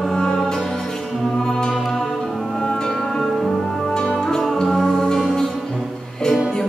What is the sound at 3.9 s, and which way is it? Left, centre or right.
Music, centre.